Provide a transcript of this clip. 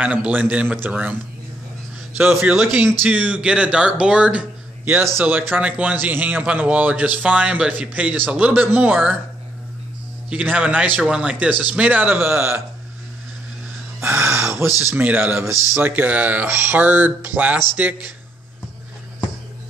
Kind of blend in with the room. So if you're looking to get a dartboard, yes, the electronic ones you hang up on the wall are just fine, but if you pay just a little bit more, you can have a nicer one like this. It's made out of a, what's this made out of? It's like a hard plastic.